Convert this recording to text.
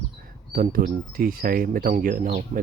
ต้นทุนที่ใช้ไม่ต้องเยอะเนาะไม่